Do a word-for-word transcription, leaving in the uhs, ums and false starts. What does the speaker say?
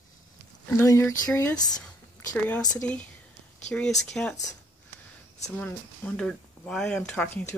No, you're curious? Curiosity? Curious cats? Someone wondered why I'm talking to